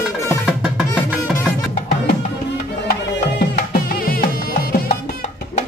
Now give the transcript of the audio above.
அனைத்தும்.